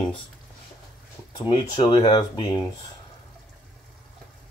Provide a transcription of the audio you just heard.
To me, chili has beans.